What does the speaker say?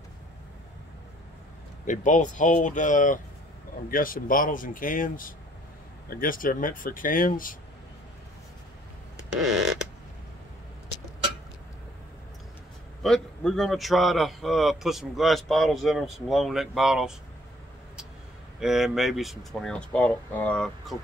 They both hold, I'm guessing, bottles and cans. I guess they're meant for cans. But we're going to try to put some glass bottles in them, some long neck bottles, and maybe some 20-ounce bottle, Coke.